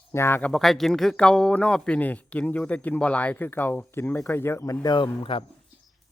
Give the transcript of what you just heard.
หญ้าก็บ่ใครกินคือเก่าเนาะปีนี้กินอยู่แต่กินบ่หลายคือเก่ากินไม่ค่อยเยอะเหมือนเดิมครับ